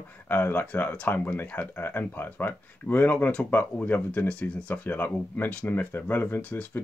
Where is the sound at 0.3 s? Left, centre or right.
Left.